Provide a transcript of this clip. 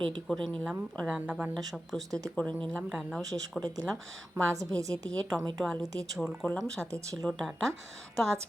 Ready করে নিলাম, রান্না বান্না সব প্রস্তুতি করে নিলাম, রান্নাও শেষ করে দিলাম। মাছ ভেজে দিয়ে টমেটো আলু দিয়ে ঝোল করলাম, সাথে ছিল ডাঁটা। তো আজকে।